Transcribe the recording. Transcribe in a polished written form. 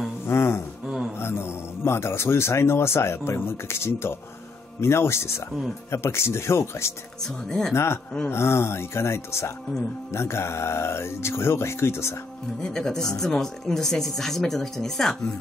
うん。まあだからそういう才能はさ、やっぱりもう一回きちんと見直してさ、やっぱりきちんと評価して。そうね。な、うん、行かないとさ、なんか自己評価低いとさ。ね、だから私いつもインド先生初めての人にさ、